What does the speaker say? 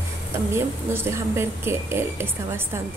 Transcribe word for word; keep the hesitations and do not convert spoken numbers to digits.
También nos dejan ver que él está bastante